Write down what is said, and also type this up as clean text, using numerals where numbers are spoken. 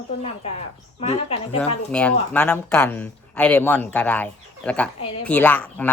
ต้นน้ำกะมานำกันตั้งแต่ปลาลูก แมนมานำกันไอเดมอนก็ได้ แล้วก็พี่ละน